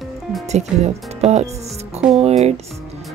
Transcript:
Take it out of the box, cords.